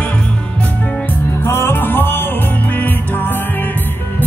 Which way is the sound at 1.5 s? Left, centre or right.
Left.